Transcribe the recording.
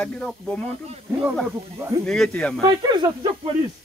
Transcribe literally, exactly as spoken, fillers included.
Agira okuba omuntu ninge chairman. Baikiriza tuje ku poliisi.